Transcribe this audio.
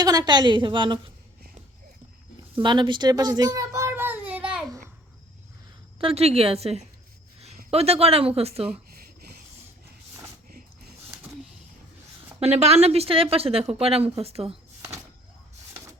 এখন একটা আলি হয়েছে 52 পৃষ্ঠার পাশে যে। তাহলে ঠিকই আছে। কবিতা কটা মুখস্থ? মানে 52 পৃষ্ঠার পাশে দেখো কয়টা মুখস্থ।